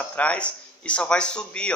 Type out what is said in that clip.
Atrás e só vai subir.